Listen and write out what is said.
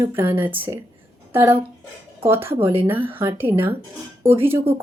প্রাণ আছে। তারাও কথা বলে না, হাঁটে না, অভিযোগও।